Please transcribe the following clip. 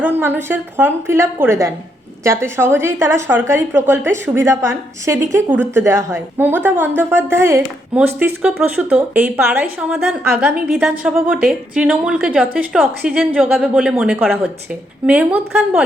মানুষের form fill up করে দেন, যাতে সহজেই তারা সরকারি প্রকল্পের সুবিধা পান, সেদিকে গুরুত্ব দেওয়া হয়। মমতা বন্দ্যোপাধ্যায়ের মস্তিষ্ক প্রসূত এই পাড়ায় সমাধান আগামী বিধানসভা ভোটে তৃণমূলকে যথেষ্ট অক্সিজেন যোগাবে বলে মনে করা হচ্ছে। মেহমুদ খান।